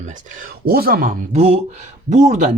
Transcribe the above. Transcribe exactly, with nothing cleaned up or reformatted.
O zaman bu burada.